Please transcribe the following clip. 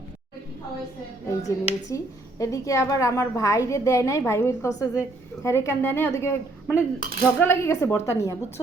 এই যে নিয়েছি। এদিকে আবার আমার ভাইরে দেয় নাই, ভাই বলতেছে যে হ্যাঁ কেন দেয় নাই, ওদিকে মানে ঝগড়া লেগে গেছে ভর্তা নিয়ে, বুঝছো?